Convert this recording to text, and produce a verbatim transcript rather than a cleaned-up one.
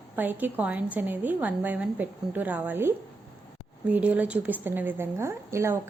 పైకి కాయిన్స్ అనేది one by one పెట్టుకుంటూ రావాలి. వీడియోలో చూపిస్తున్న విధంగా ఇలా ఒక.